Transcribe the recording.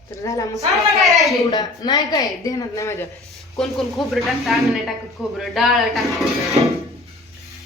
तर झाला मस्त सांग ना काय राहिले? चिवडा. नाही काय ध्यानात नाही माझ्या. कोण कोण खोबरं टाकतं, आम्ही नाही टाकत खोबरं, डाळ टाकतो.